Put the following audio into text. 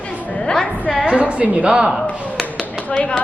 원스. 최석수입니다. 네, 저희가.